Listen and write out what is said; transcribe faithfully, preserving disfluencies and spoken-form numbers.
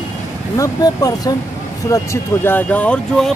नब्बे परसेंट सुरक्षित हो जाएगा। और जो आप।